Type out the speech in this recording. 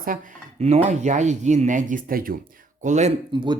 Но я її не дістаю. Коли буде.